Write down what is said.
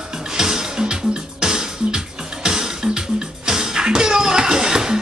Get on up.